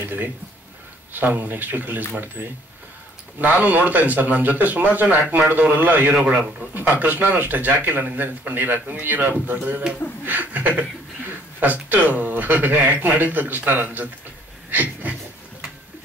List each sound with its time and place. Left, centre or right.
1.1 s speech: right
6.1 s a man's voice: centre
6.7 s speech: right